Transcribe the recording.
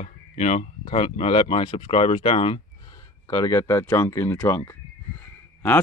You know, can't let my subscribers down. Gotta get that junk in the trunk.